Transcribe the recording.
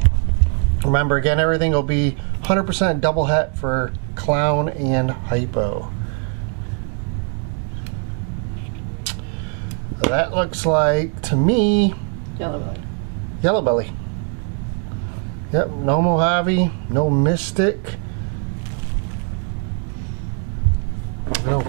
Remember, again, everything will be 100% double het for clown and hypo. That looks like, to me, Yellow belly. Yellow belly. Yep, no Mojave, no Mystic, no.